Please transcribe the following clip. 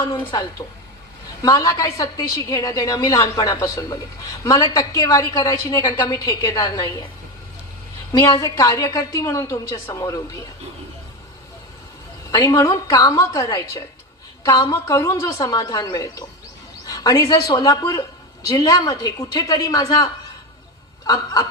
मानून चालतो. मला काय सत्तेशी घेणं देणं, मी लहानपणापासून बघितलं. मला टक्केवारी करायची नाही, कारण का मी ठेकेदार नाही आहे. मी आज एक कार्यकर्ती म्हणून तुमच्या समोर उभी आहे आणि म्हणून कामं करायची आहेत. कामं करून जो समाधान मिळतो आणि जर सोलापूर जिल्ह्यामध्ये कुठेतरी माझा